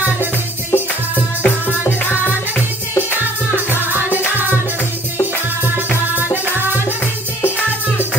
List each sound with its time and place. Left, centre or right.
1.4 s music: left
3.5 s music: right